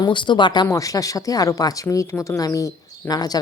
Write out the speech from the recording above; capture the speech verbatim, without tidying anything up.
সমস্ত বাটা মশলার সাথে আরও পাঁচ মিনিট মতন আমি নাড়াচাড়া।